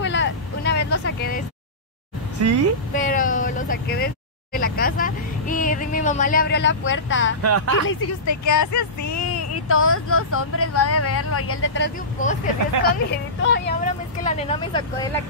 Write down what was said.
Una vez lo saqué de... ¿Sí? Pero lo saqué de la casa y mi mamá le abrió la puerta y le dice, ¿y usted qué hace así? Y todos los hombres van a verlo y él detrás de un poste así escondidito. Ay, ábrame, es que la nena me sacó de la